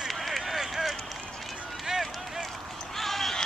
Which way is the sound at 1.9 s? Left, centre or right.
Centre.